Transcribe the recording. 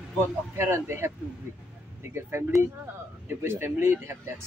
Both of parents, they have to agree. Legal family, the boy's family, they have to accept.